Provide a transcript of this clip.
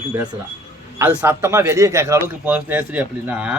பேசுறான். அது சத்தமாக வெளியே கேட்குற அளவுக்கு பேசுறீ அப்படின்னா.